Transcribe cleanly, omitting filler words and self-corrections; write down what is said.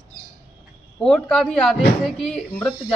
Court का भी आदेश है कि मृत।